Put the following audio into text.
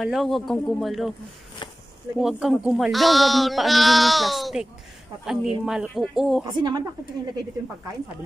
Gumalaw, huwag kang gumalaw. Huwag kang gumalaw, huwag mo paano yung plastic. Animal, oo. Kasi naman, bakit nilagay dito yung pagkain? Sabi.